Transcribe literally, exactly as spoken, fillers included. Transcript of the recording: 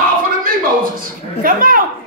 Powerful than me, Moses. Come on.